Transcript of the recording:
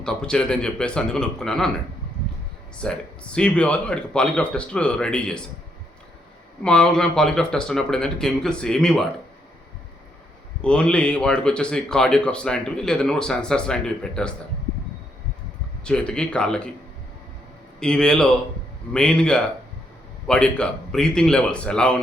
తప్పు చేయలేదని చెప్పేసి అందుకని ఒప్పుకున్నాను అన్నాడు. సరే, సిబిఐ వాళ్ళు వాడికి polygraph test ready చేశారు. మామూలుగా పాలిగ్రాఫ్ టెస్ట్ అన్నప్పుడు ఏంటంటే కెమికల్స్ ఏమీ వాడరు, ఓన్లీ వాడికి వచ్చేసి కార్డియో కప్స్ లాంటివి లేదంటే సెన్సార్స్ లాంటివి పెట్టేస్తారు చేతికి కాళ్ళకి. ఈ వేలో మెయిన్గా వాడి యొక్క బ్రీతింగ్ లెవెల్స్ ఎలా